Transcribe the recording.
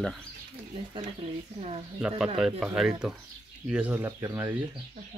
Esta es la que le dicen la pata de pajarito. Y esa es la pierna de vieja.